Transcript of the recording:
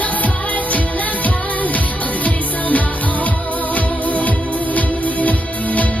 Fight till I find a place of my own.